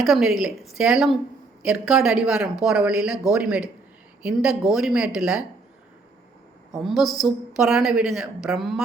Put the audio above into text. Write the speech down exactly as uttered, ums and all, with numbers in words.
வணக்கம் நேயர்களே. சேலம் ஏற்காடு அடிவாரம் போகிற வழியில் கோரிமேடு. இந்த கோரிமேட்டில் ரொம்ப சூப்பரான வீடுங்க. பிரம்மா.